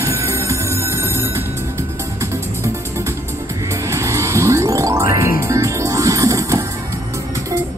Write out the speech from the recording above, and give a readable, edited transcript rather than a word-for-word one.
(no speech)